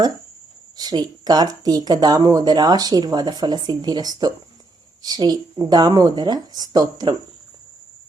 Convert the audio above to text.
ಶ್ರೀ ಕಾರ್ತೀಕ ದಾಮೋದರ ಆಶೀರ್ವಾದ ಫಲಸಿದ್ಧಿರಸ್ತು. ಶ್ರೀ ದಾಮೋದರ ಸ್ತೋತ್ರಂ.